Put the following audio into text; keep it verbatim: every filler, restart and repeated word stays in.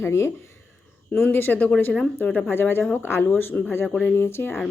ছাড়িয়ে নুন দিয়ে সেদ্ধ করেছিলাম, তো ওটা ভাজা ভাজা হোক। আলুও ভাজা করে নিয়েছি আর।